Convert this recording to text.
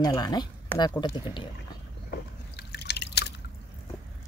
മഞ്ഞളാണ്, അതാ കൂട്ടത്തിൽ കിട്ടിയത്.